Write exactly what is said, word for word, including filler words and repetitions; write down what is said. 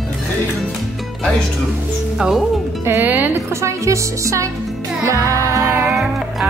Het regent ijsdruppels. Oh, en de croissantjes zijn klaar.